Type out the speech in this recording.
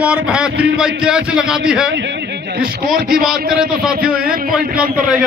और बेहतरीन भाई कैच लगा दी है। स्कोर की बात करें तो साथियों 1 पॉइंट का अंतर रह गया।